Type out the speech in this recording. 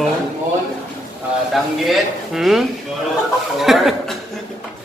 Salmon, danggit, shore.